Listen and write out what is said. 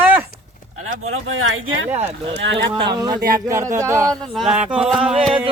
અલા બોલો ભાઈ, આઈ ગયા? અલ્યા, તમને જ યાદ કરતો હતો. લાખો.